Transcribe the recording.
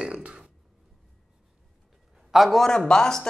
Agora basta